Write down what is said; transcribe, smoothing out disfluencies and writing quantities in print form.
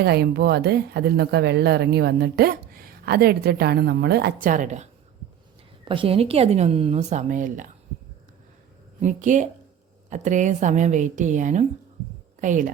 കഴിയുമ്പോൾ അതിൽ നിന്നൊക്കെ വെള്ളം ഇറങ്ങി വന്നിട്ട് അതെടുത്തിട്ടാണ് നമ്മൾ അച്ചാറിടുക. പക്ഷേ എനിക്കതിനൊന്നും സമയമില്ല. എനിക്ക് അത്രയും സമയം വെയിറ്റ് ചെയ്യാനും കഴിയില്ല.